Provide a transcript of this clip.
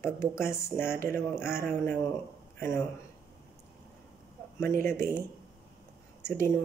Pagbukas na 2 araw ng Manila Bay. So.